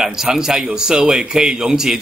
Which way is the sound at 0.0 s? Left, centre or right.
Centre.